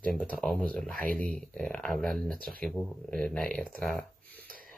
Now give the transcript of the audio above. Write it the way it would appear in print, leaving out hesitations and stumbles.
ደንበ ተቃውሞ ዘሎ ሓይሊ ዓብላልነት ረኺቡ ናይ ኤርትራ።